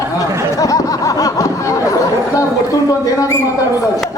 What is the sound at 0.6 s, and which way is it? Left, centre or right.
Speech, left.